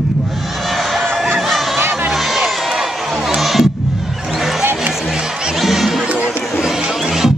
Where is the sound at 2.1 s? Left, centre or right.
Centre.